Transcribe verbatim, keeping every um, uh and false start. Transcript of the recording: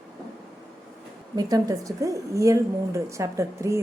Midterm டெஸ்ட்டுக்கு இயல் மூன்று சாப்டர் த்ரீ.